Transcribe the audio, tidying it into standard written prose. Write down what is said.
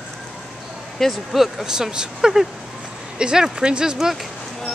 He has a book of some sort. Is that a princess book?